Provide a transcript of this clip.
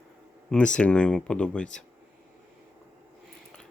Не сильно йому подобається.